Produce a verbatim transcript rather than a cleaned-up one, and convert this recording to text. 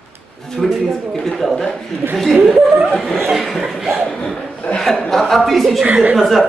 Это материнский капитал, да? А, а тысячу лет назад.